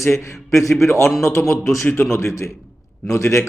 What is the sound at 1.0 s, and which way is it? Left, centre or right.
Speech, centre.